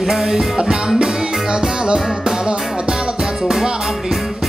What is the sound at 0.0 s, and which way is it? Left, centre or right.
Music, centre.